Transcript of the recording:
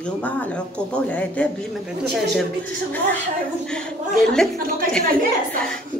اليوم العقوبة والعذاب اللي ما بعدو عذاب. كنتيش الراحة. قال لك. لقيتها جالسة.